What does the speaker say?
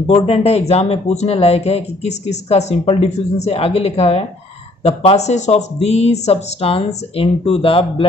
Important है, exam में पूछने लायक है कि किस किस का सिंपल डिफ्यूजन से। आगे लिखा है the passes of the substance into the blood।